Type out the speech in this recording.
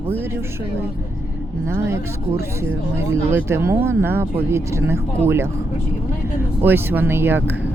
Вирушили на екскурсію. Ми летимо на повітряних кулях. Ось вони як.